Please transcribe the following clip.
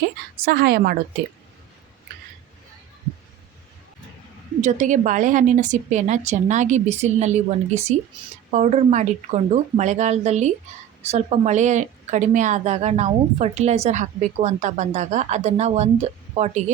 ಸಹಾಯ ಮಾಡುತ್ತೆ. ಜೊತೆಗೆ ಬಾಳೆಹಣ್ಣಿನ ಸಿಪ್ಪೆಯನ್ನು ಚೆನ್ನಾಗಿ ಬಿಸಿಲಿನಲ್ಲಿ ಒಣಗಿಸಿ ಪೌಡರ್ ಮಾಡಿಟ್ಕೊಂಡು ಮಳೆಗಾಲದಲ್ಲಿ ಸ್ವಲ್ಪ ಮಳೆ ಕಡಿಮೆ ಆದಾಗ ನಾವು ಫರ್ಟಿಲೈಸರ್ ಹಾಕಬೇಕು ಅಂತ ಬಂದಾಗ ಅದನ್ನು ಒಂದು ಪಾಟಿಗೆ.